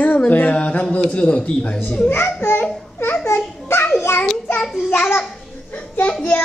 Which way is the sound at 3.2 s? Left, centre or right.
Left.